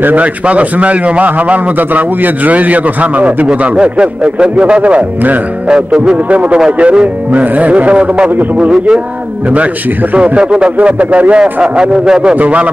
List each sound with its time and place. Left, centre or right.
0.0 s a man's voice: right
3.4 s speech: centre
5.7 s speech: centre
10.1 s speech: right